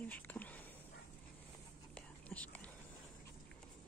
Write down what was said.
Пятнышко.